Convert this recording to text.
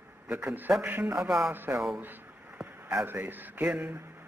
The conception of ourselves as a skin